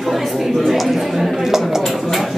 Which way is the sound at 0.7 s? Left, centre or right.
Centre.